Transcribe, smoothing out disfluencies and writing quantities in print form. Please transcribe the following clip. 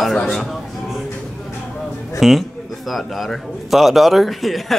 Daughter, bro. The thought daughter. Thought daughter? Yeah.